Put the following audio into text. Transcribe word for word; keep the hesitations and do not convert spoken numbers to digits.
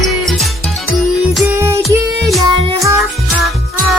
Bize güler ha ha ha.